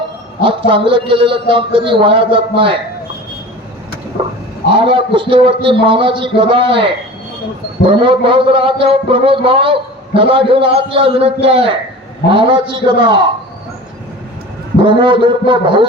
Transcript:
आज चांगलं केलेलं काम कधी वाया जात नाही. आणि या कुस्तीवरती मानाची गदा आहे. प्रमोद भाऊ जर आत या, प्रमोद भाऊ गदा घेऊन आत या, विनंती आहे. मानाची गदा, प्रमोद उर्फ भाऊ.